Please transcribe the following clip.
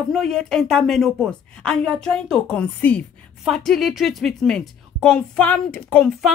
Not yet entered menopause and you are trying to conceive. Fertility treatment confirmed.